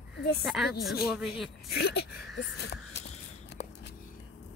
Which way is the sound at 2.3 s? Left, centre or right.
Left.